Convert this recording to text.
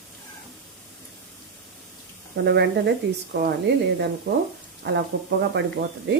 మనం వెంటనే తీసుకోవాలి, లేదనుకో అలా కుప్పగా పడిపోతుంది.